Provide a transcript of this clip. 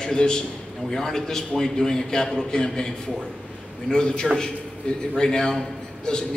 This, and we aren't at this point doing a capital campaign for it. We know the church right now doesn't